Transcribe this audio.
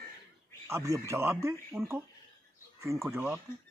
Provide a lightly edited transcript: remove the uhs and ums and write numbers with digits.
अब ये जवाब दे उनको, चीन को जवाब दे।